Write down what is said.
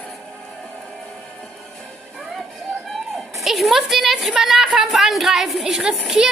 Ich muss den jetzt über Nahkampf angreifen. Ich riskiere.